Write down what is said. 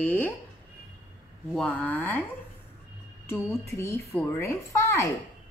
1, 2, 3, 4 and 5.